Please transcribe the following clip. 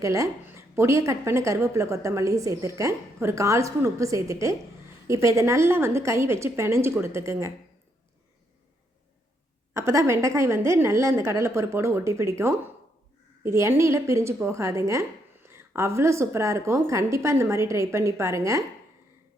பொடியை கட் பண்ண கருவேப்பிலை கொத்தமல்லியும் சேர்த்துருக்கேன். ஒரு 1/4 ஸ்பூன் உப்பு சேர்த்துட்டு இப்போ இதை நல்லா வந்து கை வச்சு பிணைஞ்சு கொடுத்துக்குங்க. அப்போ தான் வெண்டைக்காய் வந்து நல்லா அந்த கடலை பருப்போடு ஒட்டி பிடிக்கும். இது எண்ணெயில் பிரிஞ்சு போகாதுங்க. அவ்வளோ சூப்பராக இருக்கும். கண்டிப்பாக இந்த மாதிரி ட்ரை பண்ணி பாருங்கள்.